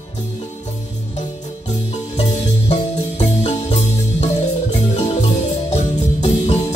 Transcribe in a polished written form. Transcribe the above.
(no speech)